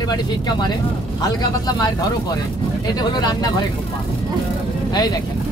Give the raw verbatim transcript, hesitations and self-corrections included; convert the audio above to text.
বাড়ি শিক্ষা মারে, হালকা পাতলা মায়ের ধরও করে। এটা হলো রান্নাঘরে খোপা। এই দেখেন।